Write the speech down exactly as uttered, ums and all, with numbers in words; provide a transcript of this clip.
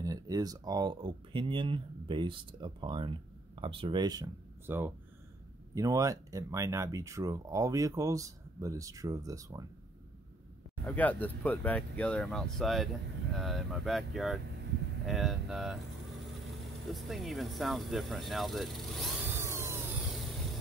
And it is all opinion based upon observation. So, you know what? It might not be true of all vehicles, but it's true of this one. I've got this put back together. I'm outside uh, in my backyard, and uh, this thing even sounds different now that